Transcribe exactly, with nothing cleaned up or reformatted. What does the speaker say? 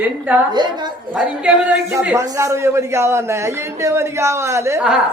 ఎండా? ఏం కాదు. మరి ఇంకేమి దొరికింది? బంగారం ఎవరికి కావాలన్నా, ఎండు ఎవరికి కావాలి? ఆహా.